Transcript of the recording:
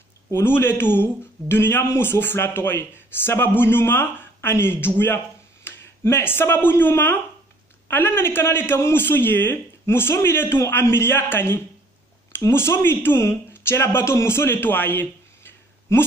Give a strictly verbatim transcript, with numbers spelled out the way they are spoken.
Olu le tun dunuya muso fila tɔgɔ ye, sababu ɲuman ani juguya. Mɛ sababu ɲuman, ala nani kana le kɛ muso ye, muso min le tun a miiriya ka ɲi, muso min tun cɛlabato muso le to a ye.